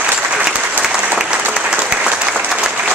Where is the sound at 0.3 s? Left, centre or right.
Centre.